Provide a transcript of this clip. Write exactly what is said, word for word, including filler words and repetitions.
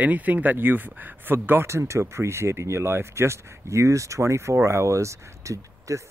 Anything that you've forgotten to appreciate in your life, just use twenty-four hours to, to